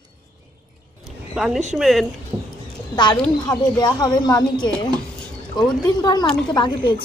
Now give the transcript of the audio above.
Punishment দারুণ ভাবে দেয়া হবে মামিকে। বহুত দিন পর মামিকে বাগে পেয়েছি।